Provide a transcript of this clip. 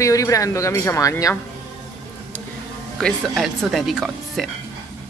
Io riprendo camicia magna. Questo è il sauté di cozze.